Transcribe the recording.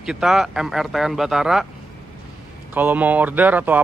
Kita MRTN Batara. Kalau mau order atau